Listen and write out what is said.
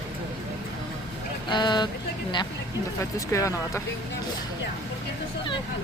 Ne, de faktiškai ranovato.